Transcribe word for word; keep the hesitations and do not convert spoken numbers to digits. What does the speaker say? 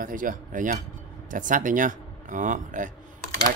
Thấy chưa? Đây nhá. Chặt sắt đây nhá. Đó, đây.